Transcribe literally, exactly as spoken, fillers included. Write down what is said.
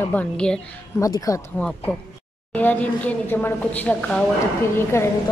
बन गया, मैं दिखाता हूँ आपको। यार इनके नीचे मैंने कुछ रखा हुआ तो फिर ये करेंगे तो।